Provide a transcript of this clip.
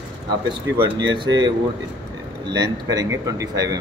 आप इसकी वर्नियर से वो लेंथ करेंगे 25 mm।